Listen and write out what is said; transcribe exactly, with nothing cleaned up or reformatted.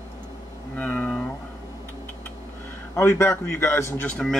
No. I'll be back with you guys in just a minute.